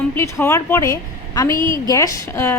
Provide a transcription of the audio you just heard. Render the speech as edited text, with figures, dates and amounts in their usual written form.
complete হওয়ার পরে আমি গ্যাস